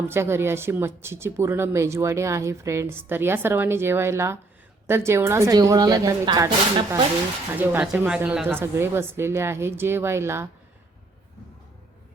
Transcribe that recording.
आमच्या घरी अशी मच्छीची पूर्ण मेजवानी आहे फ्रेंड्स. तर या सर्वांनी जेवायला. तर जेवणासाठी इथे आता जेवणाला घ्या ताटं मी ताटं घेत पटापट. आहे आणि ताटं जेवणाच्या मागे लागा. घेतल्यानंतर सगळे बसलेले आहे जेवायला.